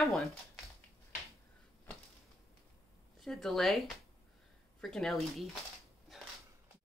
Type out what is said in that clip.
One. Is it delay? Freaking LED.